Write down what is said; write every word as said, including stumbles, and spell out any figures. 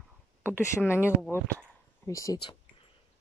В будущем на них будет висеть.